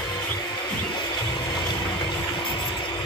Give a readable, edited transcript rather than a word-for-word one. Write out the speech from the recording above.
(no speech)